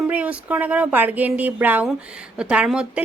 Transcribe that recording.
তোমরা ইউজ করো না কেন, বার্গেন্ডি, ব্রাউন, তো তার মধ্যে।